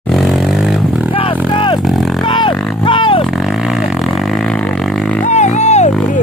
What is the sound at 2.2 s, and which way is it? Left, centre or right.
Music, left.